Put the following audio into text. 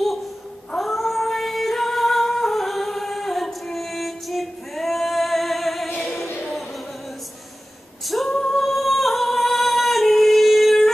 Identity papers to any.